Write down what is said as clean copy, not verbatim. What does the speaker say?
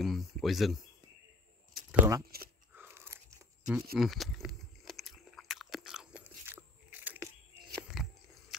Ổi rừng thơm lắm.